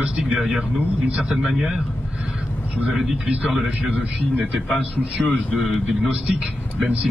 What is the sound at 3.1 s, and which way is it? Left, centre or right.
Speech, right.